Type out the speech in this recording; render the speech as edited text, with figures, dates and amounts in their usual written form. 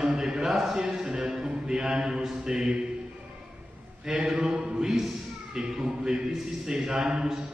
De gracias en el cumpleaños de Pedro Luis, que cumple 16 años.